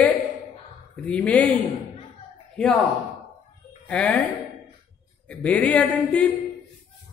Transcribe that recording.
Remain here and very attentive.